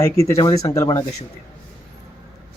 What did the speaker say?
आहे की त्याच्यामध्ये संकल्पना कशी होती?